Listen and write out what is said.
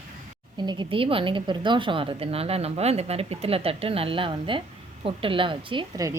இன்றைக்கி தீபம் அன்றைக்கி பிரதோஷம் வர்றதுனால நம்ம இந்த மாதிரி பித்தளை தட்டு நல்லா வந்து பொட்டெல்லாம் வச்சு ரெடி.